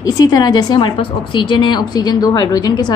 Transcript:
इसी तरह जैसे हमारे पास ऑक्सीजन है, ऑक्सीजन दो हाइड्रोजन के साथ।